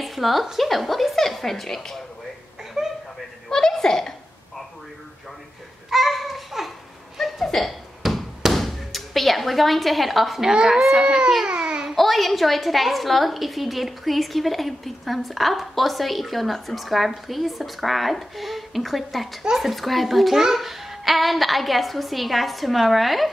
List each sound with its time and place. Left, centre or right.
0.0 s a woman's voice: centre
2.8 s a sound: centre
3.4 s a sound: centre
5.9 s babbling: centre
7.2 s a sound: centre
8.0 s a sound: centre
8.5 s speech: centre
10.5 s a child's voice: centre
11.1 s baby cry: centre
11.4 s babbling: right
11.9 s a woman's voice: centre
19.4 s a child's voice: centre
19.7 s a woman's voice: centre